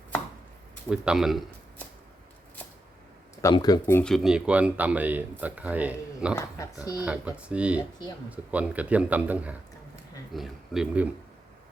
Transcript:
อุ้ยตำมันตำเครื่องปรุงชุดนี้ก่อนตำไอ้ตะไคร้เนาะ รากผักชี หากผักชี กระเทียม สก่อนกระเทียมตำต่างหาก ตำต่างหาก เนี่ยลืม